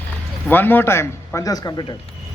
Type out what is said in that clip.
One more time, punches completed.